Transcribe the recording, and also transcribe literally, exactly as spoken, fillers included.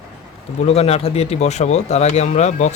তো ব্লুগানে আঠা দিয়ে এটি বসাবো। তার আগে আমরা বক্স।